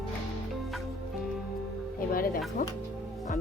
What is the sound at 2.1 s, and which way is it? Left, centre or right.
Speech, left.